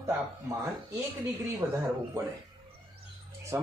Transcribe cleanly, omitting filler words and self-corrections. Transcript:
તાપમાન 1 ડિગ્રી વધારવું પડે.